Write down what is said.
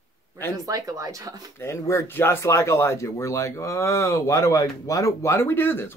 We're just like Elijah. And we're just like Elijah. We're like, oh, why do we do this?